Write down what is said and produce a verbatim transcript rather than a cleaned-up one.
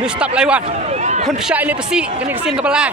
Stop laiwan. Kun psai le pesi kini kesin ke balai.